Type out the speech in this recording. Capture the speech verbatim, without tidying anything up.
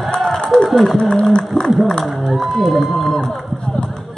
Free throw time, twenty-five, Evan Harmon.